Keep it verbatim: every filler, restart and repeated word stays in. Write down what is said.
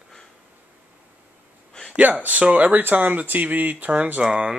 Yeah, so every time the T V turns on,